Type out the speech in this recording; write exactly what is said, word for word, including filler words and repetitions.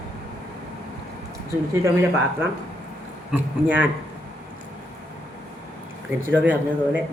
സുനിസി ടോമിയുടെ പാത്രം ഞാൻ സിൻസി ടോമി പറഞ്ഞതുപോലെ.